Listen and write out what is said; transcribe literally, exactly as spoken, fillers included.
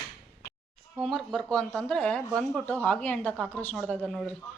Homework ಬರ್ಕೊ ಅಂತಂದರೆ ಬಂದ್ಬಿಟ್ಟು ಹಾಗೆ and the cockroach ನೋಡ್ತಾ ಇದ್ದಾರೆ ನೋಡ್ರಿ.